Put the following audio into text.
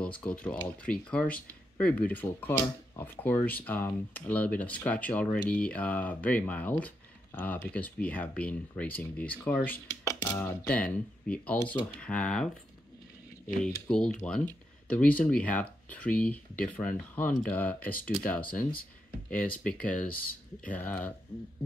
Let's go through all three cars. Very beautiful car, of course. A little bit of scratch already, very mild, because we have been racing these cars. Then we also have a gold one. The reason we have three different Honda S2000s is because